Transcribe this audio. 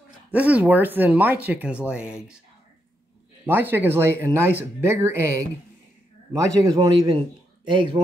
This is worse than my chickens lay eggs. My chickens lay a nice bigger egg. My chickens won't even, eggs won't.